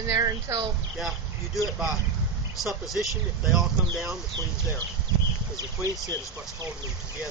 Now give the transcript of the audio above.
In there until... Now, you do it by supposition. If they all come down, the queen's there. Because the queen set is what's holding them together.